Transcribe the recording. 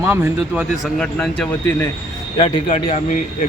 तमाम हिंदुत्ववादी संघटनांच्या वतीने या ठिकाणी आम्ही एक